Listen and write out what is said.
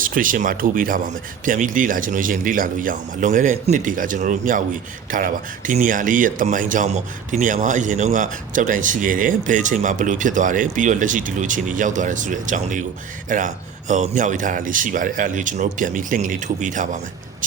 Description မှာထိုးပေးထားပါမယ်။ပြန်ပြီးလေ့လာချင်လို့ရှိရင်လေ့လာလို့ရအောင်ပါ။လွန်ခဲ့တဲ့နှစ်တွေကကျွန်တော်တို့မျှဝေထားတာပါ။ဒီနေရာလေးရဲ့သမိုင်းကြောင်းပေါ့။ဒီနေရာမှာအရင်တုန်းကကျောက်တိုင်ရှိခဲ့တယ်။ဘယ်အချိန်မှာဘယ်လိုဖြစ်သွားတယ်ပြီးတော့လက်ရှိဒီလိုအချိန်ကြီးရောက်သွားတယ်ဆိုတဲ့အကြောင်းလေးကိုအဲ့ဒါဟိုမျှဝေထားတာလေးရှိပါတယ်။အဲ့ဒါလေးကိုကျွန်တော်တို့ပြန်ပြီး link လေးထိုးပေးထားပါမယ်။